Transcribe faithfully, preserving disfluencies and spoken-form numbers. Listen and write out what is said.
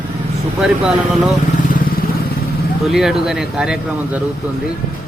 సుపరిపాలనలో తొలి అడుగు అనే కార్యక్రమం జరుగుతుంది.